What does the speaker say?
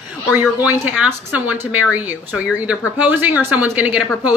Or you're going to ask someone to marry you. So you're either proposing or someone's going to get a proposal.